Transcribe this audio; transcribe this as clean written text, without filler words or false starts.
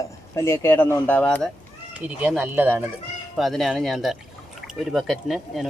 വലിയ കേടൊന്നും ഉണ്ടാവാതെ ഇരിക്കാൻ നല്ലതാണിത്. അപ്പോൾ അതിനാണ് ഞാൻ ഒരു ബക്കറ്റിന് ഞാൻ.